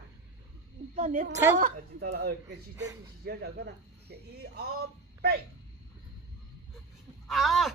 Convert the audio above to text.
Tsis tau los, ib ob peb.